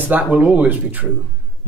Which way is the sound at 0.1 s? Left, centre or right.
Right.